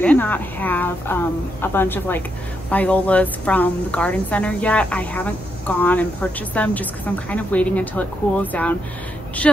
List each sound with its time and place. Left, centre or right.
0.0 s a woman's voice: centre